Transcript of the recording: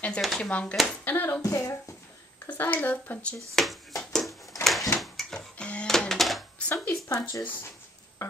And they're humongous, and I don't care because I love punches. And some of these punches are